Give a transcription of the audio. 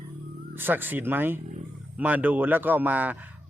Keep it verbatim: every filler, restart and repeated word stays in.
ศักดิ์สิทธิ์ไหม มาดูแล้วก็มา